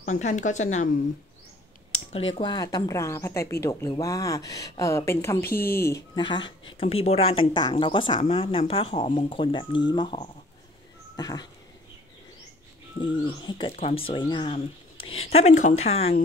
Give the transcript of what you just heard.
บางท่านก็จะนำ ก็เรียกว่าตำราพระไตรปิฎกหรือว่า เป็นคัมภีร์นะคะคัมภีร์โบราณต่างๆ เราก็สามารถนำผ้าห่อมงคลแบบนี้มาห่อ นะคะ นี่ให้เกิดความสวยงาม ถ้าเป็นของทาง